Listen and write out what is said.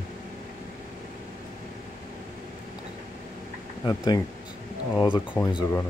I think all the coins are going to